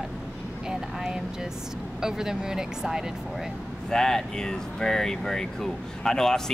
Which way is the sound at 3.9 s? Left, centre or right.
Centre.